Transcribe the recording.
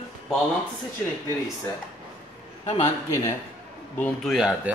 Bağlantı seçenekleri ise hemen gene bulunduğu yerde.